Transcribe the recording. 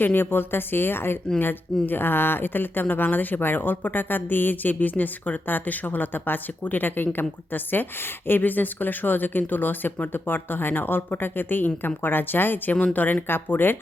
নিয়ে বলতাছি, ইতালিতে আমরা বাংলাদেশের বাইরে অল্প টাকা দিয়ে যে বিজনেস করে তাড়াতাড়ি সফলতা পাচ্ছে, কোটি টাকা ইনকাম করতেছে। এই বিজনেস করলে সহজে কিন্তু লসের মধ্যে পড়তে হয় না, অল্প টাকাতেই ইনকাম করা যায়। যেমন ধরেন কাপড়ের।